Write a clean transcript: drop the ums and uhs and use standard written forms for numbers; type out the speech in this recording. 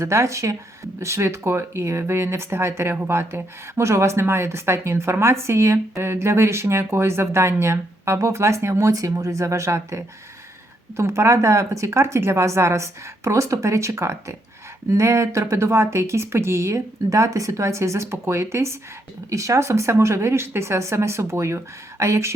Задачі швидко, і ви не встигаєте реагувати. Може, у вас немає достатньо інформації для вирішення якогось завдання, або власні емоції можуть заважати. Тому порада по цій карті для вас зараз просто перечекати, не торпедувати якісь події, дати ситуації заспокоїтись, і з часом все може вирішитися саме собою. А якщо